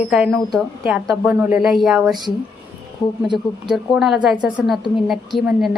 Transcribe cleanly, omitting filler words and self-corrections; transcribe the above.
काय नव्हतं, ते आता बनवलेलं आहे यावर्षी. खूप म्हणजे खूप, जर कोणाला जायचं असेल ना, तुम्ही नक्की म्हणजे.